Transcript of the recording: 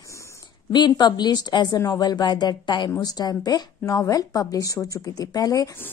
Been published as a novel by that time. उस time पे novel publish हो चुकी थी। पहले।